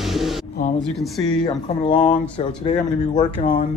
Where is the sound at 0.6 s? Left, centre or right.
Left.